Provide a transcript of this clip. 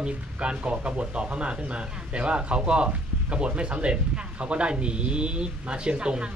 มีการก่อกบฏต่อพม่าขึ้นมา แต่ว่าเขาก็กบฏไม่สำเร็จ เขาก็ได้หนีมาเชียงตุง